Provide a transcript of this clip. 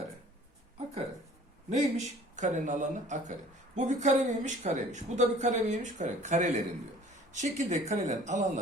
A kare. Neymiş? Karenin alanı A kare. Bu bir kare miymiş? Kareymiş. Bu da bir kare miymiş? Kare. Karelerin diyor. Şekilde karelerin alanları.